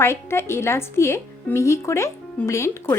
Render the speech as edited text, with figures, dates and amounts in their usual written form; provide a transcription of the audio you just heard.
কয়েকটা এলাচ দিয়ে মিহি করে ব্লেন্ড করে।